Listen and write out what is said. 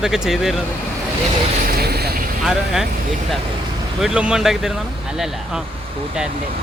ഇതൊക്കെ ചെയ്തു തരുന്നത്? ആരാ? വീട്ടിലുമ്മ ഉണ്ടാക്കി തരുന്നതാണ്? അല്ലല്ല, കൂട്ടുകാരന്റെ.